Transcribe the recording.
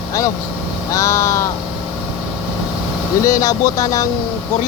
Ano, hindi naabutan ng kuryente.